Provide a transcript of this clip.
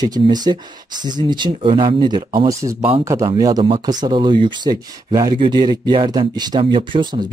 Çekilmesi sizin için önemlidir. Ama siz bankadan veya da makas aralığı yüksek vergi ödeyerek bir yerden işlem yapıyorsanız.